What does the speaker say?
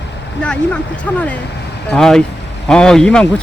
그냥 29,000원에. 아, 29,000.